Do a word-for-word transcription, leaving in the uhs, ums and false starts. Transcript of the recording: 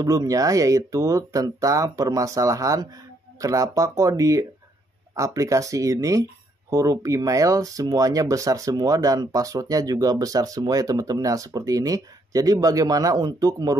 Sebelumnya, yaitu tentang permasalahan kenapa kok di aplikasi ini huruf email semuanya besar semua dan passwordnya juga besar semua ya teman-teman. Nah, seperti ini. Jadi bagaimana untuk merubah